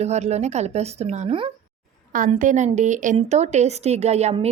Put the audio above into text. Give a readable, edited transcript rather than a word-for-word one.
పులిహోరలోనే కలిపేస్తున్నాను. అంతేనండి, ఎంతో టేస్టీగా యమ్మీ.